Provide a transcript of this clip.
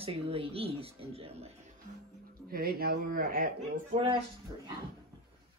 Ladies and gentlemen. Okay, now we're at rule 4-3.